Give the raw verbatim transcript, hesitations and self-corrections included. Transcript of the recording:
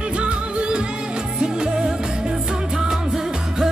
Sometimes it lasts in love, and sometimes it hurts.